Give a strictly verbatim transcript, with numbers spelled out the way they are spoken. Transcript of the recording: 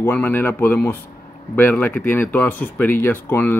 Igual manera podemos verla que tiene todas sus perillas con